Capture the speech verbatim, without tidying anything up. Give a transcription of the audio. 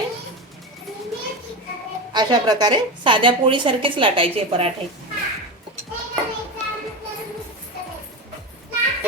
अशा प्रकारे साध्या पोळीसारखेच लाटायचे पराठे.